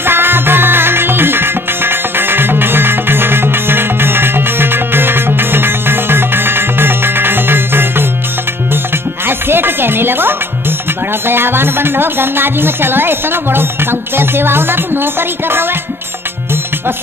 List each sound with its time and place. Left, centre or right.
0.0 s music: right
9.2 s music: right
11.2 s speech: right